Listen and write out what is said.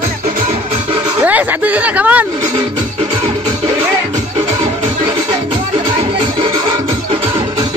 ఏ Satish, కమాన్.